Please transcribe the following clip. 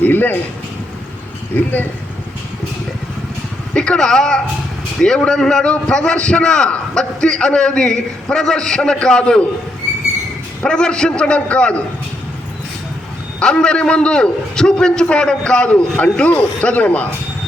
ఇల్లే ఇల్లే ఇల్లే. ఇక్కడ దేవుడు అన్నాడు ప్రదర్శన. భక్తి అనేది ప్రదర్శన కాదు, ప్రదర్శించడం కాదు, అందరి ముందు చూపించుకోవడం కాదు అంటూ చదువమ్మా.